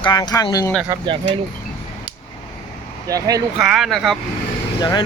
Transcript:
กลางข้างหนึ่งนะครับ อยากให้ลูกค้านะครับ อยากให้